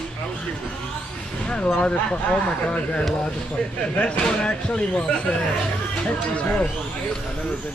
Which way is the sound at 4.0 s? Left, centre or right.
Left.